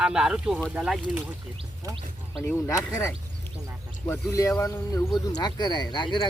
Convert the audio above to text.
આ મારું શું હો દલાજીનું હશે. પણ એવું ના કરાય. શું ના કરાય? બધું લેવાનું ને એવું બધું ના કરાય, રાગે.